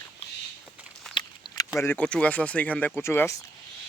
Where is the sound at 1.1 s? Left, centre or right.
Centre.